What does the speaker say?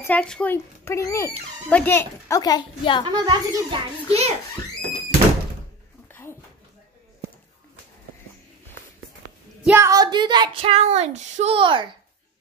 It's actually pretty neat. But then, okay, yeah. I'm about to give Daddy a gift. Okay. Yeah, I'll do that challenge, sure.